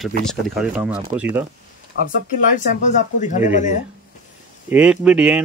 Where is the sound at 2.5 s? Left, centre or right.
Left.